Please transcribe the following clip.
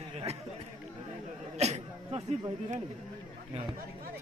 प्रस्थित भइदिएर नि।